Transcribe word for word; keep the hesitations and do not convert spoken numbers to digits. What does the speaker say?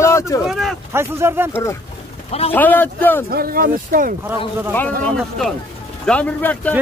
Кайсыл жерден? Советтен. Сарыкамыштан. Каракулжадан. Сарыкамыштан. Замирбектен.